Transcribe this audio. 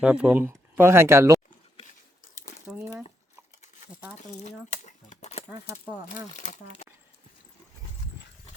ครับผมป้องกันการลง ตรงนี้ไหม สตาร์ทตรงนี้เนาะ ครับป่อฮะสตาร์ท